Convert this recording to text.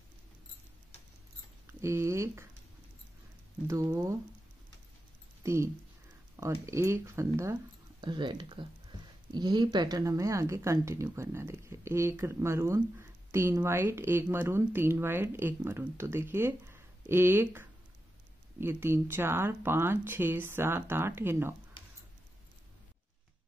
1 2 3 और एक फंदा रेड का। यही पैटर्न हमें आगे कंटिन्यू करना है। देखिए एक मरून, 3 वाइट, एक maroon, 3 white, एक मरून। तो देखिए 1, ये 3 4 5 6 7 8, ये 9।